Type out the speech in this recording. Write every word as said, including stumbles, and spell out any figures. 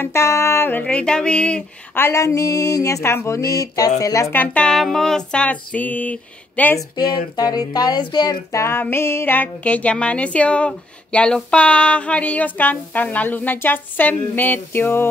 Cantaba el rey David, a las niñas tan bonitas se las cantamos así. Despierta, Rita, despierta, mira que ya amaneció. Ya los pajarillos cantan, la luna ya se metió.